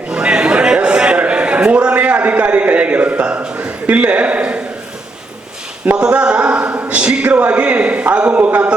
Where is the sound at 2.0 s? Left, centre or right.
Right.